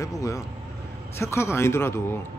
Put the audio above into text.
해보고요. 색화가 아니더라도.